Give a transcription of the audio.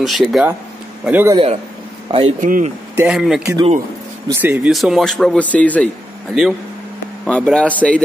Chegar. Valeu, galera. Aí com o término aqui do serviço eu mostro pra vocês aí. Valeu? Um abraço aí.